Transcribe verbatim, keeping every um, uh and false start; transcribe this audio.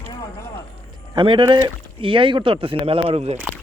আমি এটারে ইয়াই করতে পারতেছি না, মেলা মারুম যে।